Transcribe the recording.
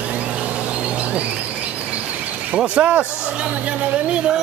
¿Cómo estás? Ya no ha venido.